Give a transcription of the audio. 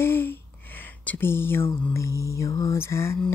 To be only yours, I know.